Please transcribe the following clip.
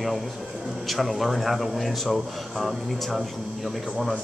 Trying to learn how to win. So anytime you can, make a run on